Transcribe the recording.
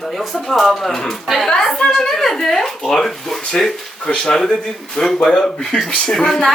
Yoksa pahalı. Ben sana ne dedim? Abi şey kaşarlı dediğin böyle bayağı büyük bir şey. Sen.